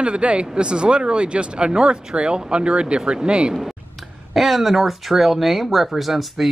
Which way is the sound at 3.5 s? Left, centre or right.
Centre.